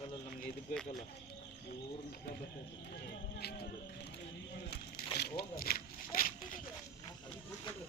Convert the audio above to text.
ನಮಗೆ ಇದಕ್ಕೆ ಬೇಕಲ್ಲ, ಈ ಊರಿನ ಬರ್ತೈತೆ ಅದು. ಹೋಗಲ್ಲ.